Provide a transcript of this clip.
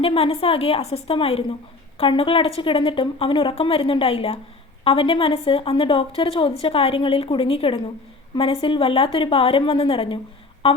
അവന്റെ മനസ്സാകെ അസ്വസ്ഥമായിരുന്നു. കണ്ണുകൾ അടച്ചു കിടന്നിട്ടും അവൻ ഉറക്കം വരുന്നുണ്ടായില്ല. അവന്റെ മനസ്സ് അന്ന് ഡോക്ടർ ചോദിച്ച കാര്യങ്ങളിൽ കുടുങ്ങിക്കിടന്നു. മനസ്സിൽ വല്ലാത്തൊരു ഭാരം വന്നു നിറഞ്ഞു.